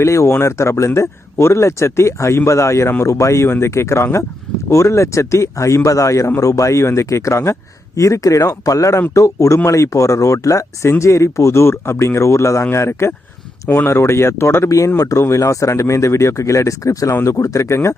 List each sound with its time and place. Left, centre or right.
0.0 s speech: left